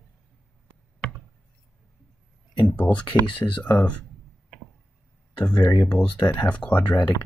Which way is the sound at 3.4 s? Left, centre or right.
Left.